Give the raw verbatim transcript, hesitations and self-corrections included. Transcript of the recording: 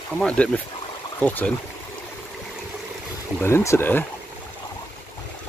I might dip my foot in. I've been in today.